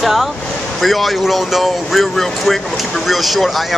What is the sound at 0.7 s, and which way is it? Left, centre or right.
Speech, centre.